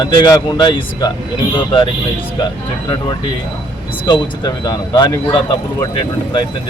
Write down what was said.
అంతేకాకుండా ఇసుక 8వ తారీఖున ఇసుక చెప్పినటువంటి ఇసుక ఉచిత విధానం దాన్ని కూడా తప్పులు పట్టేటువంటి ప్రయత్నం.